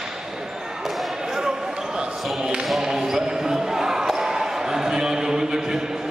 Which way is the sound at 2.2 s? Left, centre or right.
Centre.